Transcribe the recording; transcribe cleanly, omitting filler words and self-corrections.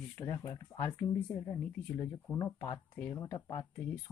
বিশিষ্ট। দেখো, একটা আর্কিমিডিসের একটা নীতি ছিল যে কোনো পাত্রে, এরকম একটা পাত্রে যদি